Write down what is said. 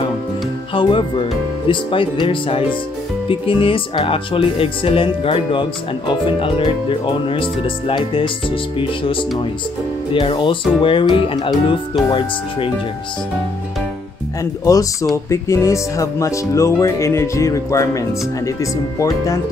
However, despite their size, Pekinese are actually excellent guard dogs and often alert their owners to the slightest suspicious noise. They are also wary and aloof towards strangers. And also, Pekinese have much lower energy requirements, and it is important to